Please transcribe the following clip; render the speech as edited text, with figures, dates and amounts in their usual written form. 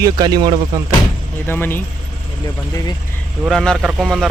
ಈಗ ಖಾಲಿ ಮಾಡ್ಬೇಕಂತ ಇದ ಮನಿ ಇಲ್ಲೇ ಬಂದೇವಿ. ಇವ್ರ ಅನ್ನಾರು ಕರ್ಕೊಂಬಂದಾರ.